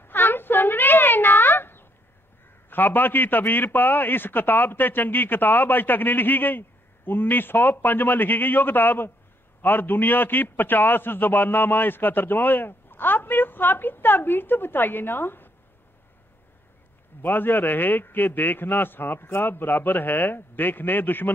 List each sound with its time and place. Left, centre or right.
0.0 s a sound: left
2.7 s a man's voice: left
17.2 s a man's voice: left